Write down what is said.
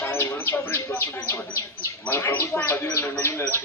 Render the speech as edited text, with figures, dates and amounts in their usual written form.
సహాయం కూడా సపరేట్గా వస్తుంది. ఇంకోటి, మన ప్రభుత్వం 10,200 వేస్తుంది.